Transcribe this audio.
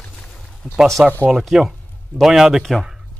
Vou passar a cola aqui, ó. Dá uma olhada aqui, ó.